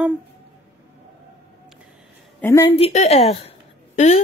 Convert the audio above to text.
هنا عندي ER. E.